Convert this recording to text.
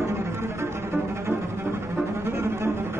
(no speech)